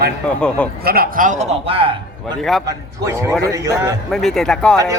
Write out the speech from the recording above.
โอ้โห สำหรับเขาเขาบอกว่า สวัสดีครับ มันช่วยชีวิตเขาได้เยอะเลย ไม่มีเตะตะกร้อเลย